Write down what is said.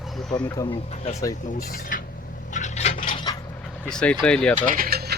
हे पहा मित्रांनो, त्या साईडनं ऊस, ही साईड राहिली आता.